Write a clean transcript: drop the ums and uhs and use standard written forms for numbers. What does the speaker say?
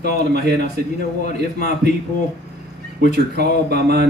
Thought in my head, and I said, you know what? If my people, which are called by my